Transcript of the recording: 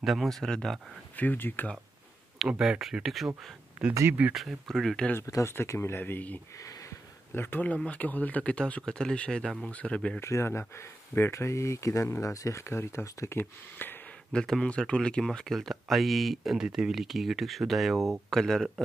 دا موږ سره دا فیوجیکا بیټري، ټیک شو. د دې بیټرۍ پوره ډیټیلز به تاسو ته کې ملاویږي. له ټول نه مخکې خو دلته کې تاسو کتلی شئ، دا موږ سره بیټري راله. بیټرۍ کې دننه داسې ښکاري تاسو ته کې. دلته موږ سره ټوله کې مخکې دلته آی دې ته ویل کېږي، ټیک شو. دا یو کلر.